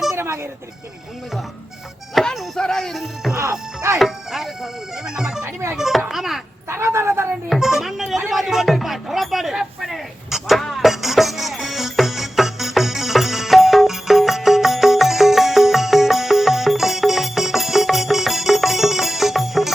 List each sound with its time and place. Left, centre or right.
2.2 s music: centre
2.6 s speech: centre
2.9 s speech: centre
6.7 s speech: right
7.6 s speech: centre
10.6 s music: centre